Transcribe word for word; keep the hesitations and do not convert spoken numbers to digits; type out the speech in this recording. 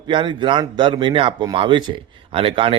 રૂપિયાની ગ્રાન્ટ દર મહિને આપવામાં આવે છે. આને કારણે.